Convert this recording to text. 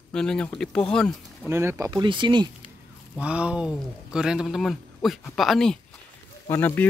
Ondel-ondel nyangkut di pohon. Ondel-ondel Pak Polisi nih. Wow, keren teman-teman. Wih, apaan nih? Warna biru.